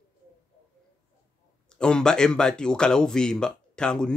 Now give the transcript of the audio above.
E mbati ukala uvimba, ntangu.